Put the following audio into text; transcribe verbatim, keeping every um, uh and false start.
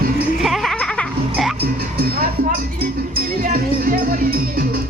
আর সব জিনিস গুছিয়ে নিবি, আমি শুয়ে বলিনি কিন্তু।